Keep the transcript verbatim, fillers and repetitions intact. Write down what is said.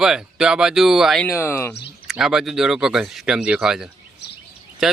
તો આ બાજુ આવીને આ બાજુ દડો પકડ, સ્ટમ્પ દેખાવે છે.